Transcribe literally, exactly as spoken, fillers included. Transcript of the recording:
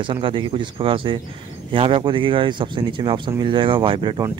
का देखिए कुछ इस प्रकार से। यहाँ पे आपको देखिएगा सबसे नीचे में ऑप्शन मिल जाएगा वाइब्रेट ऑन।